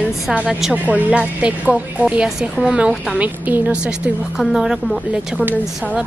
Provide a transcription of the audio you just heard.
Condensada, chocolate, coco, y así es como me gusta a mí. Y no sé, estoy buscando ahora como leche condensada.